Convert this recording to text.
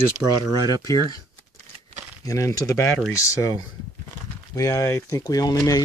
Just brought it right up here and into the batteries. So I think we only made